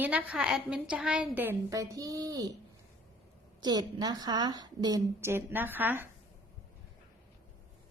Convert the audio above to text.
นี้นะคะแอดมินจะให้เด่นไปที่ 7 นะคะ เด่น 7 นะคะ